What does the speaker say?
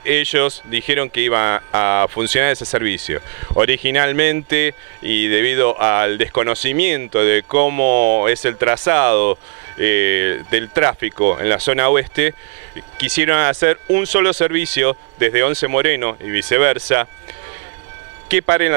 Ellos dijeron que iba a funcionar ese servicio. Originalmente, y debido al desconocimiento de cómo es el trazado del tráfico en la zona oeste, quisieron hacer un solo servicio desde Once Moreno y viceversa, que pare en la